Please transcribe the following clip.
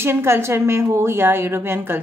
Asian culture में हो या यूरोपियन कल्चर।